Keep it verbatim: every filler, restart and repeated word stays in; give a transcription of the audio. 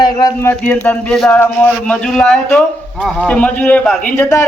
એકલા જ તને બે દાડા મોર મજૂર લાયો તો હા હા તે મજૂરે ભાગીને જતા.